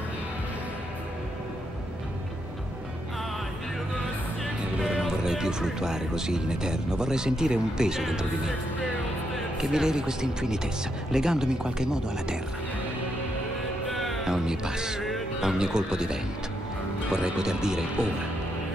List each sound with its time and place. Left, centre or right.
5.0 s speech: centre
9.6 s speech: centre
13.8 s music: centre
14.2 s speech: centre